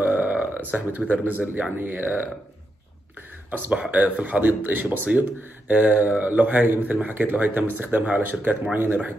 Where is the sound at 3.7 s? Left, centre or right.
Right.